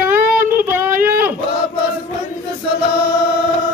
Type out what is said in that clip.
بایو۔ واپس ؤنۍ زِ سلام۔